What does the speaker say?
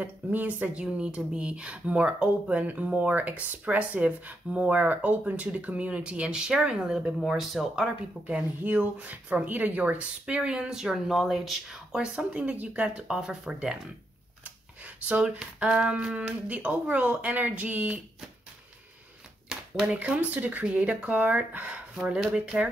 Means that you need to be more open, more expressive, more open to the community and sharing a little bit more so other people can heal from either your experience, your knowledge, or something that you got to offer for them. So the overall energy when it comes to the Creator card, for a little bit.